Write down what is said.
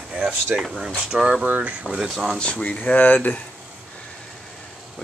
Aft stateroom starboard with its ensuite head.